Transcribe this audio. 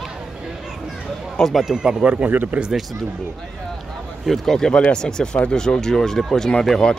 Vamos bater um papo agora com o Rildo, presidente do Dubu. Rildo, qual que é a avaliação que você faz do jogo de hoje, depois de uma derrota?